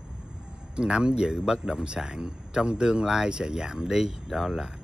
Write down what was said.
Nắm giữ bất động sản trong tương lai sẽ giảm đi, đó là.